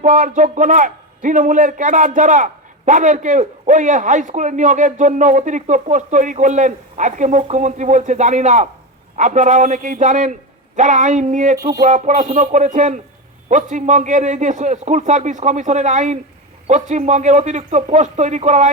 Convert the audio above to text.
পাওয়ার যোগ্য নয়। তৃণমূলের ক্যাডার যারা, তাদেরকে ওই হাই স্কুলের নিয়োগের জন্য অতিরিক্ত পোস্ট তৈরি করলেন। আজকে মুখ্যমন্ত্রী বলছে জানি না। আপনারা অনেকেই জানেন, যারা আইন নিয়ে একটু পড়াশুনো করেছেন, পশ্চিমবঙ্গের এই যে স্কুল সার্ভিস কমিশনের আইন, পশ্চিমবঙ্গের অতিরিক্ত পোস্ট তৈরি করার আইন।